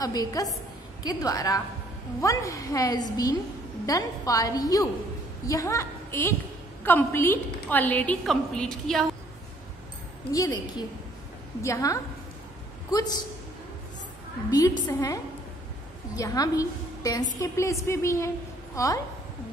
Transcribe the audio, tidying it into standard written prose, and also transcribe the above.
Abacus के द्वारा। One has been done for you, यहाँ एक complete, already complete किया। ये देखिए यहाँ कुछ बीट्स हैं, यहाँ भी टेंस के प्लेस पे भी हैं और।